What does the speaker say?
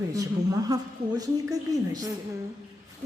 Речі, бумага в кожній кабіночці.